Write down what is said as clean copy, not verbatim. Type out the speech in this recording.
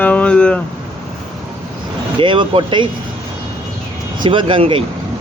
Devakottai, Sivaganga.